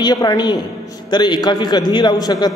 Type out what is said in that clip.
प्राणी आहे, तर एकाकी कधीही राहू शकत.